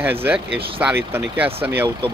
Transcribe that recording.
Nehezek, és szállítani kell személyautóba.